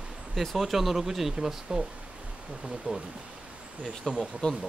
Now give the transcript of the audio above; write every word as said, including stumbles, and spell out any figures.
で、早朝のろくじに行きますと、この通り、えー、人もほとんど。